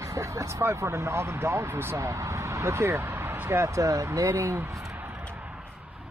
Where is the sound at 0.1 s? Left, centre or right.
Right.